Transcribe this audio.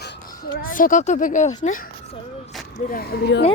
Sokak köpekleri var. Ne? Bir. Ne?